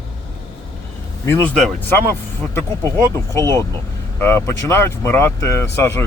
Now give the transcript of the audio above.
Мінус 9. Саме в таку погоду, в холодну, починають вмирати сажові.